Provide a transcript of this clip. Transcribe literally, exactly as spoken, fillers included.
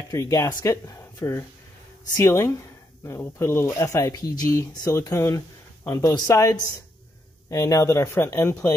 Factory gasket for sealing. We'll put a little F I P G silicone on both sides. And now that our front end plate